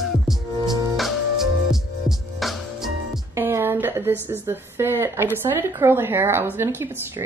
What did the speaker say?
And this is the fit. I decided to curl the hair. I was gonna keep it straight.